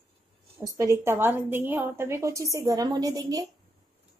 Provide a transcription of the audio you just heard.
उस पर एक तवा रख देंगे और तवे को अच्छे से गर्म होने देंगे।